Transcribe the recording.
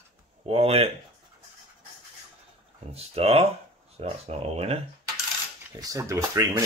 Wallet and star. So that's not a winner. It said there were 3 minutes.